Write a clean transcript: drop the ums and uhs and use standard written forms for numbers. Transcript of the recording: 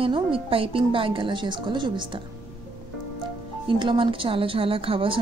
నేను మీకు piping bag ఎలా చేసుకోవాలో చూపిస్తాను. ఇంట్లో మనకి చాలా చాలా కవర్స్.